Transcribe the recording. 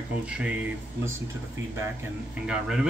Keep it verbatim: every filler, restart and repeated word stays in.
Gold Shave listened to the feedback and, and got rid of it.